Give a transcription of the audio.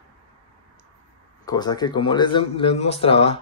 Cosa que, como les mostraba,